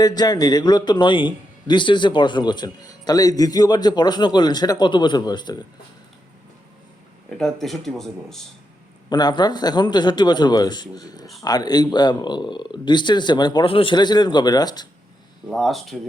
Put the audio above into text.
Journey regular তো নয়ই, ডিস্টেন্সে পড়াশোনা করছেন। তাহলে এই দ্বিতীয়বার যে পড়াশোনা করলেন সেটা কত বছর বয়স থেকে? এটা 63 বছর বয়স। মানে আপনার এখন 63 বছর বয়স। 63 বছর বয়স। আর এই ডিস্টেন্সে মানে পড়াশোনা ছেড়েছিলেন কবে লাস্ট? লাস্ট।